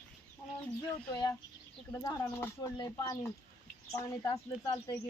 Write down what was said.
म्हणून जेवतो या. तिकडं झाडांवर सोडलंय पाणी. पाणी तर असलं चालतंय की.